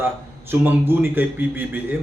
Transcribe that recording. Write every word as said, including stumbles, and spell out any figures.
Sumangguni kay P B B M.